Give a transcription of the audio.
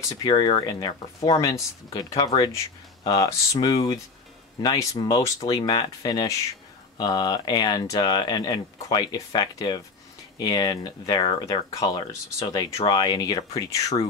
Superior in their performance, good coverage, smooth, nice, mostly matte finish, and quite effective in their colors. So they dry and you get a pretty true